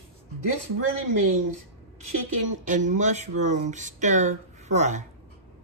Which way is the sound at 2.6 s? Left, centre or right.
Right.